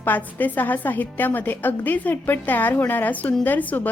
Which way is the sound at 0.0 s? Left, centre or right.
Left.